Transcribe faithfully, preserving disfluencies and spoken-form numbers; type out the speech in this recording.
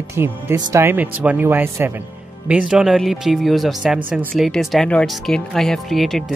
Theme. This time it's One U I seven. Based on early previews of Samsung's latest Android skin, I have created this.